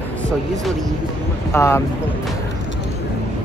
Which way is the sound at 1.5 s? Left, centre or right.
Centre.